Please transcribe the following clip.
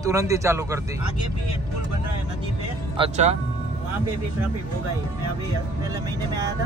तुरंत ही चालू कर दी। आगे भी एक पुल बन रहा है नदी पे। अच्छा। वहाँ पे भी ट्रैफिक होगा ही। मैं अभी पहले महीने में आया था।